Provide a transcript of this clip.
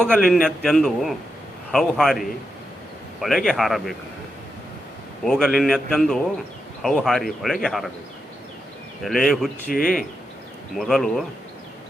ಹೋಗಲಿನ್ನೆತ್ತೆಂದು ಹೌಹಾರಿ ಹೊಳೆಗೆ ಹಾರಬೇಕು. ಹೋಗಲಿನ್ನೆತ್ತೆಂದು ಹೌಹಾರಿ ಹೊಳೆಗೆ ಹಾರಬೇಕು. ಎಲೆ ಹುಚ್ಚಿ, ಮೊದಲು.